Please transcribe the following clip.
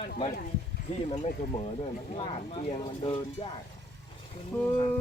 มันที่มันไม่เสมอด้วยมันลาดเอียงมันเดินยาก